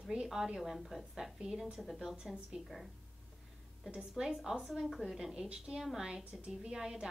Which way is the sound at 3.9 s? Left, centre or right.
Centre.